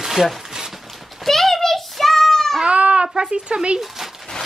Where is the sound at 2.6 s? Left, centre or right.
Right.